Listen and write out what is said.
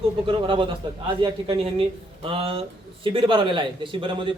उपक्रम राबवत असतात. आज या ठिकाणी ह्यांनी शिबिर भरवलेलं आहे. त्या शिबिरामध्ये.